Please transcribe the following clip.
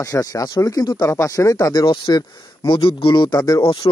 পাশে আসে। আসলে কিন্তু তারা পাশে নেই, তাদের অস্ত্রের মজুদগুলো, তাদের অস্ত্র।